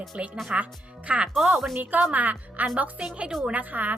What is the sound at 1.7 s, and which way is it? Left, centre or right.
A woman's voice, right.